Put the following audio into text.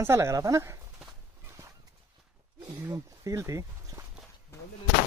ऐसा लग रहा था ना, फील थी।